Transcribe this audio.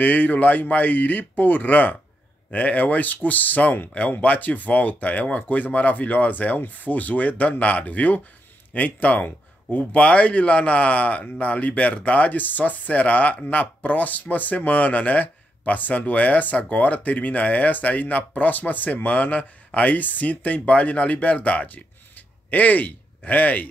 Lá em Mairiporã. É uma excursão, é um bate-volta, é uma coisa maravilhosa, é um fuzuê danado, viu? Então, o baile lá na Liberdade só será na próxima semana, né? Passando essa agora, termina essa, aí na próxima semana, aí sim tem baile na Liberdade. Ei, hey!